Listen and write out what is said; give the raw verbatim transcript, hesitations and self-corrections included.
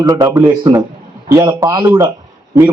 డబ్బులు వేస్తున్నది. ఇవాళ పాలు కూడా మీరు.